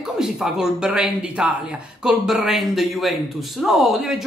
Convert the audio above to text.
Come si fa col brand Italia, col brand Juventus? No, deve giocare.